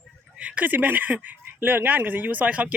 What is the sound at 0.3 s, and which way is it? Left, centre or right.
Speech, right.